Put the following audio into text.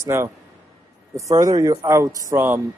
Now, the further you're out from